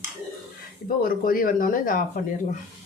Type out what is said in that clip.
இப்போ ஒரு கொதி வந்தோடனே இதை ஆஃப் பண்ணிடலாம்.